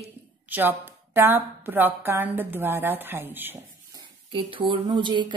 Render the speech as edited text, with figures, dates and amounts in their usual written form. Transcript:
ચપટા પ્રકાંડ દ્વારા થાય છે. કે થોરનું જે